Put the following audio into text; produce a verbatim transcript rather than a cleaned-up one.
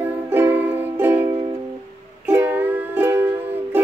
Chicago.